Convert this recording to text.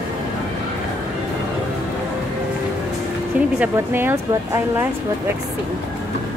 Sini bisa buat nails, buat eyelash, buat waxing.